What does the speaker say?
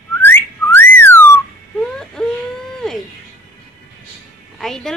Uy. Idol.